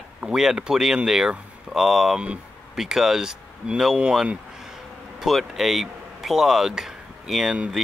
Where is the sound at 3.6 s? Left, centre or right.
Right.